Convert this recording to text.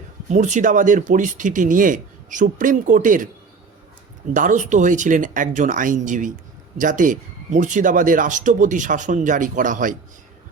মুর্শিদাবাদের পরিস্থিতি নিয়ে সুপ্রিম কোর্টের দ্বারস্থ হয়েছিলেন একজন আইনজীবী, যাতে মুর্শিদাবাদে রাষ্ট্রপতি শাসন জারি করা হয়।